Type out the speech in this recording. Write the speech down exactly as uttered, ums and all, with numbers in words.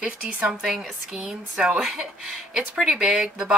fifty something skeins, so it's pretty big. The